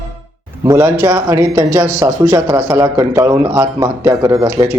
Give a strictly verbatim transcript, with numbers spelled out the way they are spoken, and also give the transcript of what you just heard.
मुलांच्या आणि त्यांच्या सासूच्या त्रासाला कंटाळून आत्महत्या करत असल्याची.